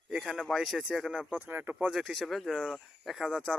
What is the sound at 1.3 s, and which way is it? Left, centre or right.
Speech, right.